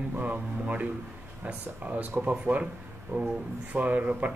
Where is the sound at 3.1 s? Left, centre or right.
Right.